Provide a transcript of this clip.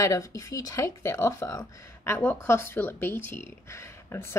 Of if you take their offer, at what cost will it be to you? And so